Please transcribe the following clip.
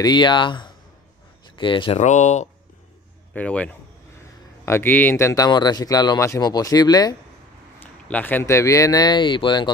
Que cerró, pero bueno. Aquí intentamos reciclar lo máximo posible. La gente viene y puede encontrar.